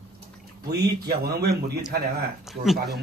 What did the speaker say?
不以结婚为目的谈恋爱，就是耍流